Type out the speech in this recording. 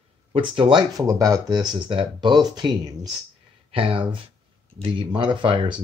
What's delightful about this is that both teams have the modifiers.